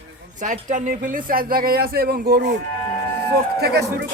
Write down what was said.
চারটা নিফিলি চার জায়গায় আছে এবং গরুর চোখ থেকে শুরু।